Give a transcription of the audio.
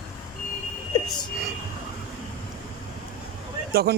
তখন।